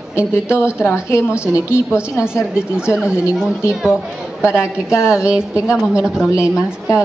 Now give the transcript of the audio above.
Entre todos trabajemos en equipo, sin hacer distinciones de ningún tipo, para que cada vez tengamos menos problemas.